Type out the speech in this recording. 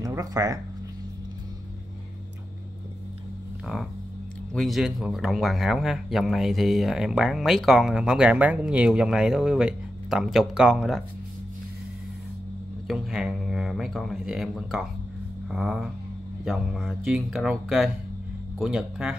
Nó rất khỏe. Đó, nguyên zin và hoạt động hoàn hảo ha. Dòng này thì em bán mấy con, hôm nay em bán cũng nhiều dòng này đó quý vị, tầm chục con rồi đó. Nói chung hàng mấy con này thì em vẫn còn. Đó, dòng chuyên karaoke của Nhật ha.